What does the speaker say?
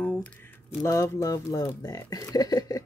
Love, love, love that.